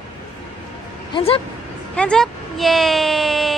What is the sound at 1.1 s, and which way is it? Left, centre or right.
Speech, left.